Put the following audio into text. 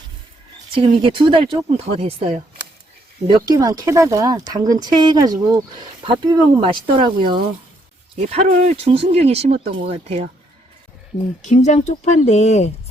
지금 이게 2달 조금 더 됐어요. 몇 개만 캐다가 당근 채 해가지고 밥 비벼 먹으면 맛있더라고요. 이게 8월 중순경에 심었던 것 같아요. 김장 쪽파인데.